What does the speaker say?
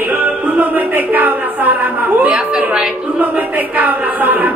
Tú no metes cabras, Sara. They said right. Tú no metes cabras, Sara.